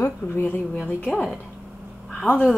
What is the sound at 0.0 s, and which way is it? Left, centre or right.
Speech, left.